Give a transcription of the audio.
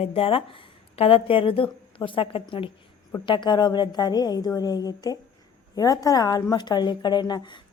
ಎದ್ದಾರ. ಕದ ತೆರೆದು ತೋರ್ಸಾಕತ್ ನೋಡಿ. ಪುಟ್ಟಕ್ಕವ್ರು ಒಬ್ರು ಎದ್ದಾರಿ. 5:30 ಆಗೈತೆ. ಹೇಳ್ತಾರೆ ಆಲ್ಮೋಸ್ಟ್ ಹಳ್ಳಿ ಕಡೆನ.